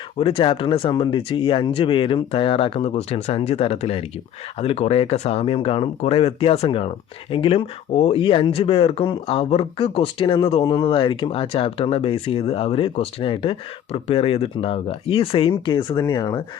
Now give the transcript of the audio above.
ഒരു ചാപ്റ്ററിനെ സംബന്ധിച്ച് ഈ 5 പേരും തയ്യാറാക്കുന്ന ക്വസ്റ്റ്യൻസ് 5 തരത്തിലായിരിക്കും. അതിൽ കുറേയൊക്കെ സാമ്യം കാണും, കുറേ വ്യത്യാസം കാണും. എങ്കിലും ഈ 5 പേർക്കും അവർക്ക് ക്വസ്റ്റ്യൻ എന്ന് തോന്നുന്നതായിരിക്കും ആ ചാപ്റ്ററിനെ ബേസ് ചെയ്ത് അവർ ക്വസ്റ്റ്യനായിട്ട് പ്രിപ്പയർ ചെയ്തിട്ടുണ്ടാവുക. ഈ സെയിം കേസ് തന്നെയാണ്.